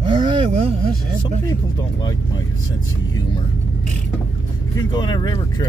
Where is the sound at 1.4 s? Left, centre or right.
Centre.